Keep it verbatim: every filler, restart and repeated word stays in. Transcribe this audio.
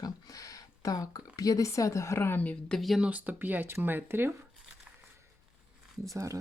Так, п'ятдесят грамів дев'яносто п'ять метрів. Зараз.